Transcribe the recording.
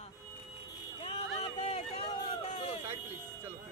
क्या बात है, क्या बात है। चलो साइड प्लीज, चलो।